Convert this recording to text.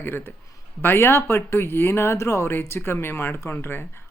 ಆಗಿರುತ್ತೆ. ಭಯಪಟ್ಟು ಏನಾದರೂ ಅವ್ರು ಹೆಚ್ಚು ಕಮ್ಮಿ ಮಾಡಿಕೊಂಡ್ರೆ.